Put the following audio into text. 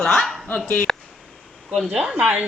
Okay, கொஞ்சம் நான்.